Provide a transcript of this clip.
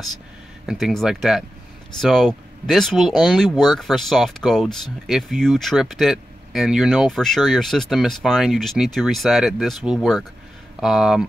and things like that. So this will only work for soft codes. If you tripped it and you know for sure your system is fine, you just need to reset it, this will work.